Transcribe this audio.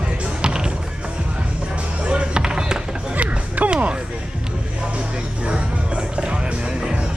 Come on.